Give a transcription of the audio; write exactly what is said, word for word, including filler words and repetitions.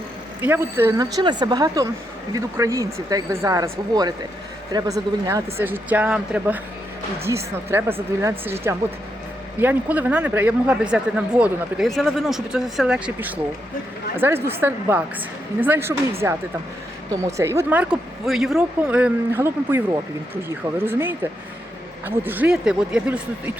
Я от е, навчилася багато від українців, так як ви зараз говорите. Треба задовольнятися життям, треба і дійсно треба задовольнятися життям. От я ніколи вина не брала, я могла би взяти нам воду, наприклад. Я взяла вино, щоб це все легше пішло. А зараз йду в Starbucks і не знаю, що мені взяти там. Тому це. І от Марко в Європу, ем, галопом по Європі він проїхав, ви розумієте? А от жити, от я дивлюся тут і.